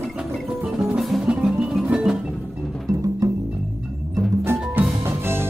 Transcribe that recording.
(no speech)